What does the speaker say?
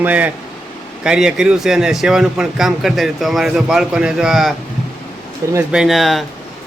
અમે કાર્ય કર્યું છે અને સેવાનું પણ કામ કરતા રહીએ. તો અમારે જો બાળકોને જો આ ધર્મેશભાઈના.